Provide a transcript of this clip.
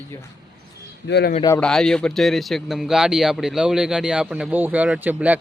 જોઈ લો મિત્રો, આપણે હાઈવે ઉપર જઈ રહી છે એકદમ ગાડી, આપણી લવલી ગાડી આપણને બહુ ફેવરેટ છે, બ્લેક.